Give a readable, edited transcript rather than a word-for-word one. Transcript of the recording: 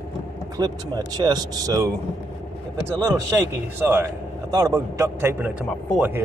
Clipped to my chest, so if it's a little shaky, sorry. I thought about duct taping it to my forehead.